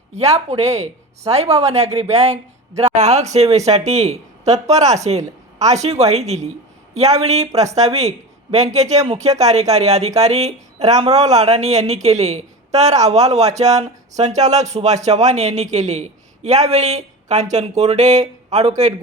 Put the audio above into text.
यापुढे साईबाबा नागरी बँक ग्राहक सेवेसाठी तत्पर असेल, अशी ग्वाही दिली. यावेळी प्रास्ताविक बँकेचे मुख्य कार्यकारी अधिकारी रामराव लाडानी यांनी केले, तर अहवाल वाचन संचालक सुभाष चव्हाण यांनी केले. यावेळी कांचन कोरडे, ॲडव्होकेट.